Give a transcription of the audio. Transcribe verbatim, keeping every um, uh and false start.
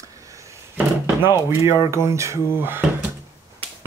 Now we are going to